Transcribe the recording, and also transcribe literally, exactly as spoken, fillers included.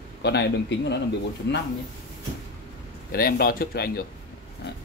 Con này đường kính của nó là mười bốn chấm năm nhé. Cái đấy em đo trước cho anh rồi. Đấy.